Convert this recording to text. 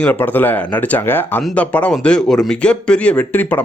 படத்தில் நடித்தாங்க. அந்த படம் வந்து ஒரு மிகப்பெரிய வெற்றி படம்.